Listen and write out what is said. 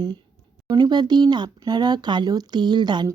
শনিবার দিন আপনারা কালো তিল দান।